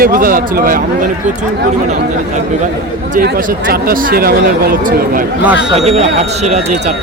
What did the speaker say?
বোঝা যাচ্ছিল ভাই আমদানি প্রচুর পরিমাণ আমদানি থাকবে ভাই। যে এই পাশে চারটা সেরা মানের বলদ ছিল ভাই, একেবারে হাট সেরা যে চারটা।